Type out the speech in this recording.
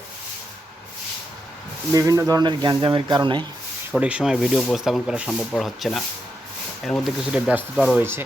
বিভিন্ন ধরনের গ্যাঞ্জামের কারণে সঠিক সময়ে ভিডিও উপস্থাপন করা সম্ভবপর হচ্ছে না। এর মধ্যে কিছুটা ব্যস্ততা রয়েছে।